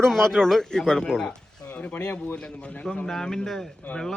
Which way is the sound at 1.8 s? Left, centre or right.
Left.